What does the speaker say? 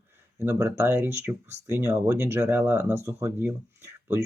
Він обертає річки в пустиню, а водні джерела на суходіл.